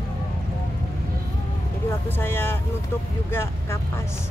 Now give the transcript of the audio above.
Jadi waktu saya nutup juga kapas.